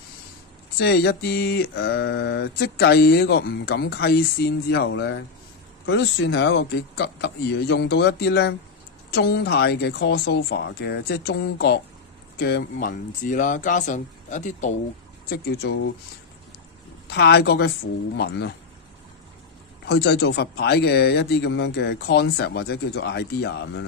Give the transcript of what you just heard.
即係一啲即係繼呢個吳錦溪仙之後咧，佢都算係一個幾吉得意嘅，用到一啲咧中泰嘅 crossover 嘅，即係中國嘅文字啦，加上一啲道，即係叫做泰國嘅符文啊，去製造佛牌嘅一啲咁樣嘅 concept 或者叫做 idea 咁樣。